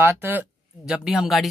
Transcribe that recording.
बात, जब भी हम गाड़ी